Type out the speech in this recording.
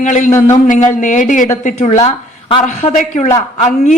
നിന്നും നിങ്ങൾ നേടിയെടുത്തിട്ടുള്ള അർഹതയ്ക്കുള്ള.